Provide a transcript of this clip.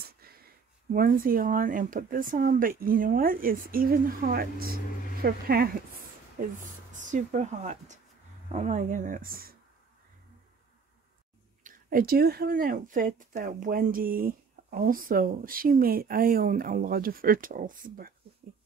onesie on and put this on, but you know what? It's even hot for pants. It's super hot. Oh my goodness. I do have an outfit that Wendy also, she made. I own a lot of her dolls, by the way.